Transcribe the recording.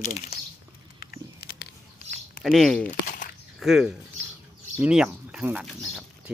เบิ่ง อันนี้คือมีเนียมทั้งนั้นนะครับ ท